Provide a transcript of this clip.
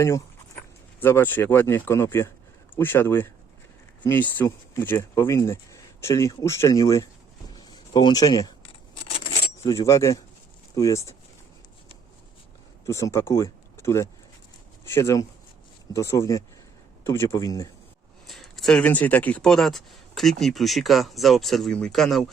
Zobacz, jak ładnie konopie usiadły w miejscu, gdzie powinny, czyli uszczelniły połączenie. Zwróć uwagę, tu są pakuły, które siedzą dosłownie tu, gdzie powinny. Chcesz więcej takich porad? Kliknij plusika, zaobserwuj mój kanał.